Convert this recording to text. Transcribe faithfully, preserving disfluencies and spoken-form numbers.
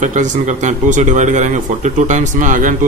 Factorisation करते हैं, to से डिवाइड करेंगे forty two times में, अगेन टू।